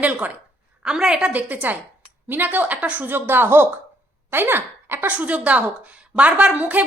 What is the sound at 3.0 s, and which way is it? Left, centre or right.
A woman's voice, right.